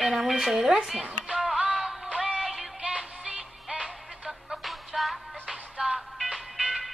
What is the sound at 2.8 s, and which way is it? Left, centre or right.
Music, right.